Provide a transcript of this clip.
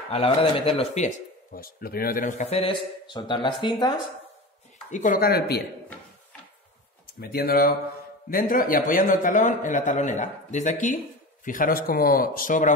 A la hora de meter los pies, pues lo primero que tenemos que hacer es soltar las cintas y colocar el pie, metiéndolo dentro y apoyando el talón en la talonera. Desde aquí, fijaros cómo sobra